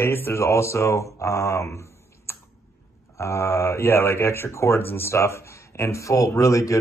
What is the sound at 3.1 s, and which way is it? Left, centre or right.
Speech, left.